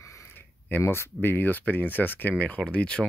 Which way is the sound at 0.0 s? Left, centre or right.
Left.